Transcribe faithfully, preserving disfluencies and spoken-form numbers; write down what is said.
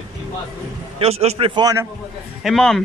It was, it was pretty fun. Hey, Mom.